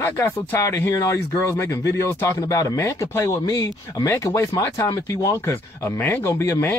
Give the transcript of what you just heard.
I got so tired of hearing all these girls making videos talking about a man can play with me, a man can waste my time if he wants, because a man gonna be a man.